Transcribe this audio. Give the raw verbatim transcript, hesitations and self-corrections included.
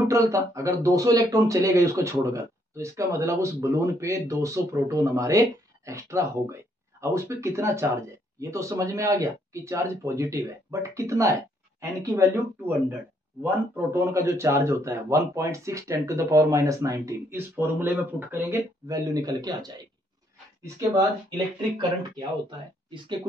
Neutral था। अगर दो सौ इलेक्ट्रॉन चले गए उसको छोड़कर, तो इसका मतलब उस बलून पे दो सौ प्रोटॉन हमारे एक्स्ट्रा हो गए। अब उस पर कितना चार्ज है ये तो समझ में आ गया कि चार्ज पॉजिटिव है, बट कितना है, एन की वैल्यू दो सौ, वन प्रोटॉन का जो चार्ज होता है one point six ten to the power minus nineteen, इस फॉर्मूले में पुट करेंगे वैल्यू निकल के आ जाएगी। इसके बाद इलेक्ट्रिक करंट क्या होता है, इसके कुछ।